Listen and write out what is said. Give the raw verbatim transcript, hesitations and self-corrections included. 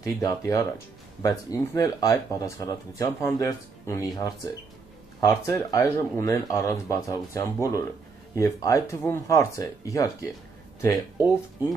Դատի առաջ, բայց ինքն էլ այդ պատասխանատվությամբ հանդերձ ունի հարցեր։ Հարցեր այժմ ունեն առանց բացառության բոլորը, և այդ թվում հարց է, իհարկե, թե ով ինչ։